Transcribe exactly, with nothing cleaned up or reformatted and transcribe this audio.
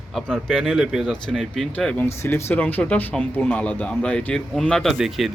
আপনার প্যানেলে পেয়ে যাচ্ছেন এই প্রিন্টটা এবং স্লিভসের অংশটা সম্পূর্ণ আলাদা। আমরা এটির ওড়নাটা দেখিয়ে দিই।